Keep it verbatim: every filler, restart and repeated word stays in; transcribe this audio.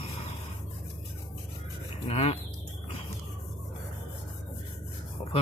นะฮะ ขอเพิ่ม